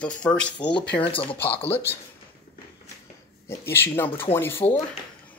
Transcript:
The first full appearance of Apocalypse in issue number 24.